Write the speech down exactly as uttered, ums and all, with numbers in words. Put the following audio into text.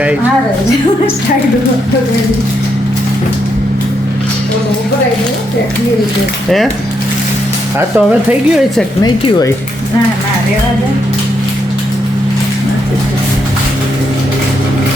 હા, સાઈડ ઓલું ઉભરાઈ ગયું તે રીતે. હે, હા, તો હવે થઈ ગયું હોય છે કે નહીં થયું હોય? ના ના, રેવા દે.